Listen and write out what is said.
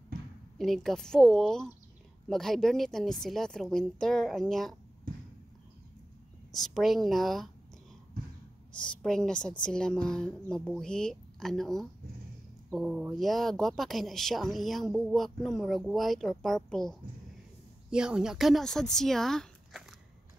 Inig ka fall, mag-hibernate na ni sila through winter. Anya spring na sad sila mabuhi ano oh. Oh, yeah, gwapa kay na siya ang iyang buwak, no, murag white or purple. Yeah, unya kana sad siya.